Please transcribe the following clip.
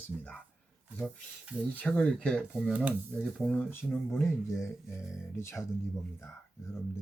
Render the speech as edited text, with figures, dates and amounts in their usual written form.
습니다. 그래서 이 책을 이렇게 보면은 여기 보시는 분이 이제 리차드 니버입니다. 그래서 여러분들이.